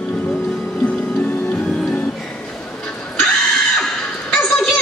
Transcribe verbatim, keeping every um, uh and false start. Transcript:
Ah! Un sans-cœur.